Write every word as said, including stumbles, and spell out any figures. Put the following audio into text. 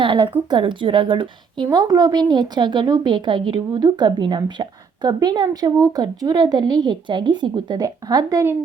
ನಾಲ್ಕು ಖರ್ಜೂರಗಳು. ಹಿಮೋಗ್ಲೋಬಿನ್ ಹೆಚ್ಚಾಗಲು ಬೇಕಾಗಿರುವುದು ಕಬ್ಬಿಣಾಂಶ. ಕಬ್ಬಿಣಾಂಶವು ಖರ್ಜೂರದಲ್ಲಿ ಹೆಚ್ಚಾಗಿ ಸಿಗುತ್ತದೆ. ಆದ್ದರಿಂದ.